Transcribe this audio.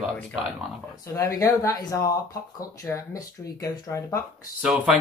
Like Spider-Man. So there we go. That is our pop culture mystery Ghost Rider box. So thank